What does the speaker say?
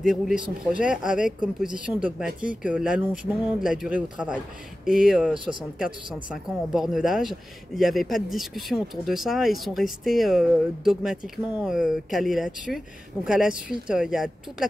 Déroulé son projet avec comme position dogmatique l'allongement de la durée au travail. Et 64-65 ans en borne d'âge, il n'y avait pas de discussion autour de ça, ils sont restés dogmatiquement calés là-dessus. Donc à la suite, il y a toute la